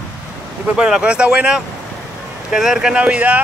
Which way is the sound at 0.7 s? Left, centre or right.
Centre.